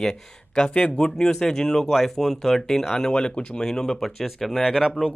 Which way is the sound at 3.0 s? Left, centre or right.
Left.